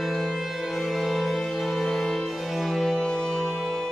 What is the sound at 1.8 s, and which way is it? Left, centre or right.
Music, centre.